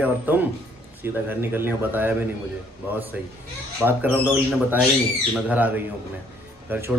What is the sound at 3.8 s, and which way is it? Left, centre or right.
Speech, centre.